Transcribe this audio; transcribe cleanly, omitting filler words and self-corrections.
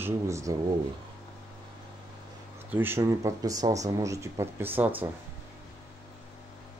Живы, здоровы. Кто еще не подписался, можете подписаться.